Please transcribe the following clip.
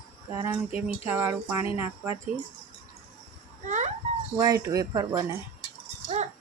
કારણ કે મીઠાવાળું પાણી નાખવાથી વ્હાઈટ વેફર બને.